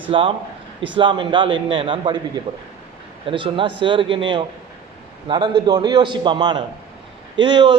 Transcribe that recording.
இஸ்லாம் என்றால் என்ன நான் படிப்பிக்கப்படும் என்று சொன்னால் சேருக்கு என்ன நடந்துட்டோன்னு யோசிப்பான் மாணவன். இது.